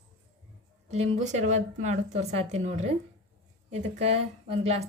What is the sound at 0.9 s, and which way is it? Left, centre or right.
Speech, right.